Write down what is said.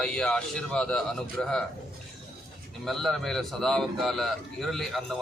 ತಾಯಿಯ ಆಶೀರ್ವಾದ ಅನುಗ್ರಹ ನಿಮ್ಮೆಲ್ಲರ ಮೇಲೆ ಸದಾಕಾಲ ಇರಲಿ ಅನ್ನುವ.